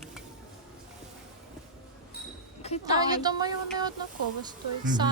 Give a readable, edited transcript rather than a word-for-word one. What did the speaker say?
Китай. А, я думаю, вони однаково стоять. Мгм.